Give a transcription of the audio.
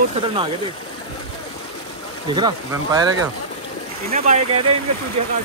बहुत खतरनाक है, देख। देख रहा? वैम्पायर है क्या? इन्हें भाई कहते हैं, इनके चूतिया काट।